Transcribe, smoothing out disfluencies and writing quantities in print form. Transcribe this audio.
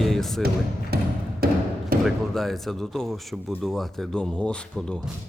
Сили прикладається до того, щоб будувати дом Господу.